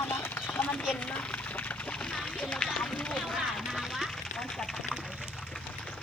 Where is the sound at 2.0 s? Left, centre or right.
Centre.